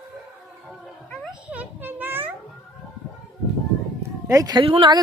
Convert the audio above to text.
এই খেজুরগুলো আগে।